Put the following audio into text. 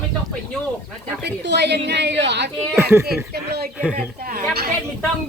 ไม่ต้องไปโยกนะ มันเป็นตัวยังไงเหรอที่อยากเก่งจังเลยเจรจา จำเป็นไม่ต้อง